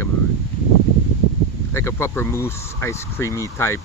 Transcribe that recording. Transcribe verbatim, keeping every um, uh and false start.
Um, like a proper mousse, ice creamy type.